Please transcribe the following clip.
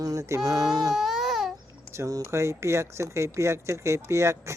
Na tim hong. Chung khoi piak, chung khoi piak, chung khoi piak.